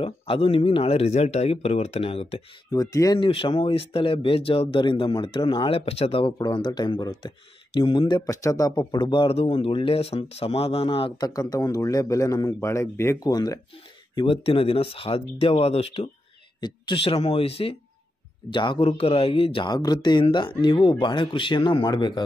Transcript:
ಅದು ನಿಮಗೆ ನಾಳೆ ರಿಸಲ್ಟಾಗಿ ಪರಿವರ್ತನೆ ಆಗುತ್ತೆ. ಇವತ್ತೇನು ನೀವು ಶ್ರಮ ವಹಿಸ್ತಲೇ ಬೇಜವಾಬ್ದಾರಿಯಿಂದ ಮಾಡ್ತೀರೋ ನಾಳೆ ಪಶ್ಚಾತ್ತಾಪ ಪಡುವಂಥ ಟೈಮ್ ಬರುತ್ತೆ. ನೀವು ಮುಂದೆ ಪಶ್ಚಾತ್ತಾಪ ಪಡಬಾರ್ದು, ಒಂದು ಒಳ್ಳೆಯ ಸಮಾಧಾನ ಆಗ್ತಕ್ಕಂಥ ಒಂದು ಒಳ್ಳೆಯ ಬೆಲೆ ನಮಗೆ ಬಾಳೆಗೆ ಬೇಕು ಅಂದರೆ ಇವತ್ತಿನ ದಿನ ಸಾಧ್ಯವಾದಷ್ಟು ಹೆಚ್ಚು ಶ್ರಮವಹಿಸಿ ಜಾಗರೂಕರಾಗಿ ಜಾಗೃತೆಯಿಂದ ನೀವು ಬಾಳೆ ಕೃಷಿಯನ್ನು ಮಾಡಬೇಕಾಗುತ್ತೆ.